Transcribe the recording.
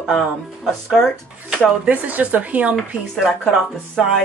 A skirt. So this is just a hem piece that I cut off the side.